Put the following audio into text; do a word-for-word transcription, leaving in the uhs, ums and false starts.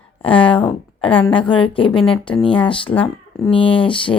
রান্নাঘরের কেবিনেটটা নিয়ে আসলাম। নিয়ে এসে।